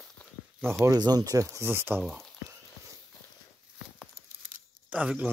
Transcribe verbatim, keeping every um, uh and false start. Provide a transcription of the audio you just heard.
Na horyzoncie zostało. Ta wygląda.